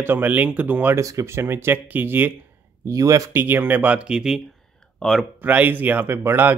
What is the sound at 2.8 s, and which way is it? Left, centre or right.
Speech, right.